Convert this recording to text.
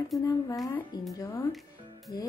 و اینجا.